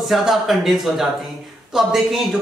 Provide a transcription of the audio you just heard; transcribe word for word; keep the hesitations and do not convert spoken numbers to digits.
ज़्यादा कंडेंस हो जाते हैं। तो आप देखें जो।